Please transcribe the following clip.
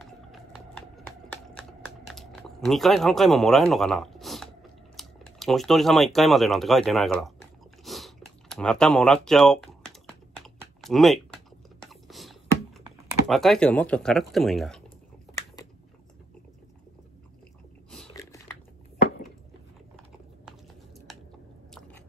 2回3回ももらえんのかな。お一人様1回までなんて書いてないから。またもらっちゃおう。うめい。赤いけどもっと辛くてもいいな。